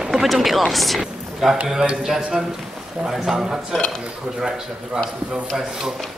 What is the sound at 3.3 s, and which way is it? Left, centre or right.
Speech, centre.